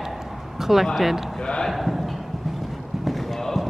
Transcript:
Collected. Good. Slow.